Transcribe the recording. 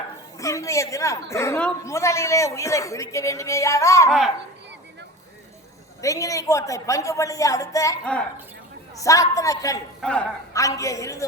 இன்றைய தினம் முதலிலே உயிரை பிடிக்க வேண்டுமேயானால் தெங்கினி கோட்டை பங்குபள்ளியை அடுத்த சாத்தனக்கல் அங்கே இருந்து.